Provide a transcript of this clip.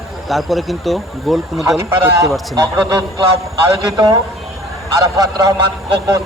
তারপরে কিন্তু গোল কোনো দল করতে পারছে না। অগ্রদূত ক্লাব আয়োজিত আরাফাত রহমান কোকো।